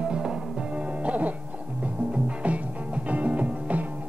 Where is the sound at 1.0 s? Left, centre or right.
Right.